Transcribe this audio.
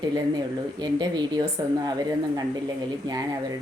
ഇല്ലെന്നേ ഉള്ളൂ. എന്റെ വീഡിയോസൊന്നും അവരൊന്നും കണ്ടില്ലെങ്കിലും ഞാൻ അവരുടെ.